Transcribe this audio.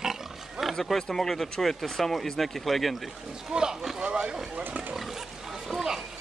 Za koje ste mogli da čujete samo iz nekih legendi.